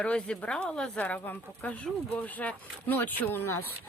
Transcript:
Розібрала, зараз вам покажу, бо вже ночі у нас.